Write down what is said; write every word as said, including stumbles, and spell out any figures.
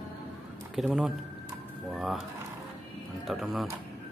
Oke teman-teman. Wah, mantap teman-teman.